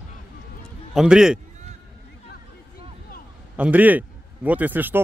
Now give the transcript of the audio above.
Андрей! Андрей! Вот, если что,